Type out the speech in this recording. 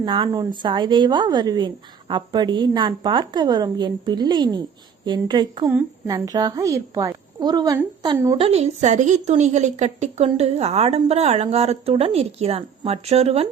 நான் உன் சாய்தேவா வருவேன். அப்படி நான் பார்க்க வரும் என் பிள்ளை நீ என்றைக்கும் நன்றாக இருப்பாய். ஒருவன் தன் உடலில் சரிகை துணிகளை கட்டிக்கொண்டு ஆடம்பர அலங்காரத்துடன் இருக்கிறான். மற்றொருவன்